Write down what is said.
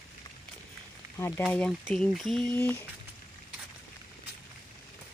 Ada yang tinggi.